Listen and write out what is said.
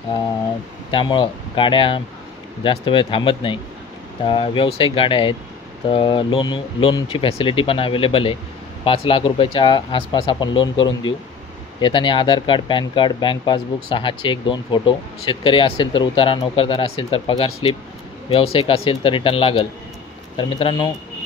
त्यामुळं गाड्या जास्त वेळ थांबत नाही. तर व्यावसायिक गाड्या आहेत, तर लोनची फॅसिलिटी पण अवेलेबल आहे. 5 लाख रुपयाच्या आसपास आपण लोन करून देऊ. येताना आधार card, PAN card, bank passbook, 6 cheque, 2 photo. शेतकरी असेल तर उतारा, नोकरदार असेल तर पगार स्लिप, व्यावसायिक असेल तर रिटर्न लागेल. तर मित्रांनो.